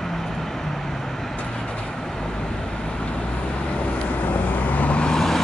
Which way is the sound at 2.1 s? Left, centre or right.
Centre.